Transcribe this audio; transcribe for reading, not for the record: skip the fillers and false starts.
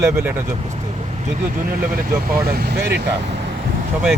লেভেলে একটা জব খুঁজতে হবে। যদিও জুনিয়র লেভেলে জব পাওয়াটা ভেরি টাফ, সবাই।